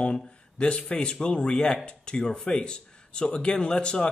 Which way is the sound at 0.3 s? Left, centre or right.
Left.